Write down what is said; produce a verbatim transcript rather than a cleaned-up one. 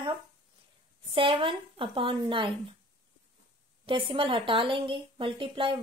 हम seven upon nine, decimal हटा लेंगे, मल्टीप्लाई।